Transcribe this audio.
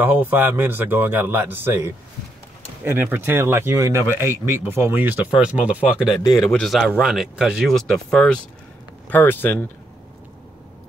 A whole 5 minutes ago and got a lot to say. And then pretend like you ain't never ate meat before when you was the first motherfucker that did it, which is ironic because you was the first person.